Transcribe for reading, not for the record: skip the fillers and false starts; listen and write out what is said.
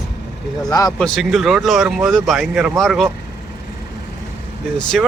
இதெல்லாம் அப்போ சிங்கிள் ரோட்டில் வரும்போது பயங்கரமாக இருக்கும். இது சிவன்.